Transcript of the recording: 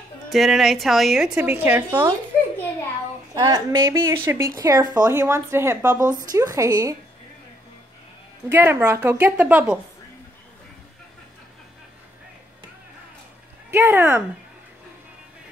Didn't I tell you to be careful? You should get out. Okay? Maybe you should be careful. He wants to hit bubbles too, Khayi. Get him, Rocco. Get the bubbles. Get him!